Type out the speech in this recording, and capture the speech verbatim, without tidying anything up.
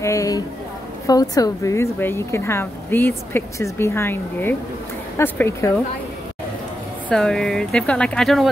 A photo booth where you can have these pictures behind you. That's pretty cool. So they've got like, I don't know what